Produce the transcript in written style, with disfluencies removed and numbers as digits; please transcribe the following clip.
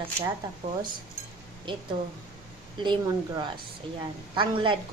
Siya. Tapos, ito, lemongrass. Ayan. Tanglad.